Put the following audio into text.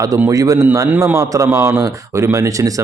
അത് മുഴുവൻ നന്മ മാത്രമാണ് ഒരു മനുഷ്യന്.